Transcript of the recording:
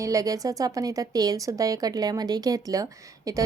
लगेचच आपण इथं तेलसुद्धा या कटल्यामध्ये घेतलं. इथं.